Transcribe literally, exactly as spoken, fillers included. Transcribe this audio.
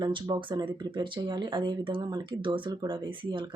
Lunch box అనేది prepare చేయాలి. అదేవిధంగా మనకి దోశలు కూడా వేసి.